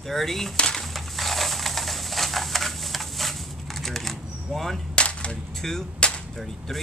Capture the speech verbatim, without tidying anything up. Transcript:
thirty, thirty-one, thirty-two, thirty-three.